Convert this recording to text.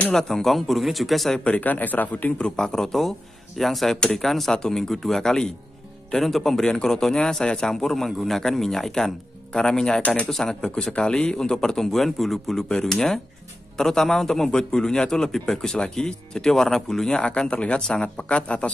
Ulat hongkong, burung ini juga saya berikan ekstra fooding berupa kroto yang saya berikan 1 minggu 2 kali. Dan untuk pemberian krotonya saya campur menggunakan minyak ikan. Karena minyak ikan itu sangat bagus sekali untuk pertumbuhan bulu-bulu barunya, terutama untuk membuat bulunya itu lebih bagus lagi. Jadi warna bulunya akan terlihat sangat pekat atau